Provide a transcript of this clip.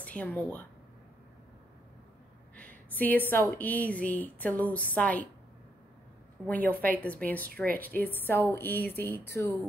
Him more. See, it's so easy to lose sight when your faith is being stretched. It's so easy to